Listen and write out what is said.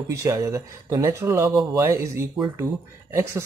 पीछे आ जाता है। तो natural log of y is equal to x।